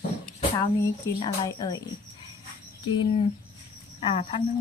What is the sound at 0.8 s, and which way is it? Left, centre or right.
Speech, centre.